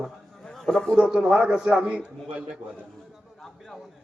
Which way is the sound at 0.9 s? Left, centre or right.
Centre.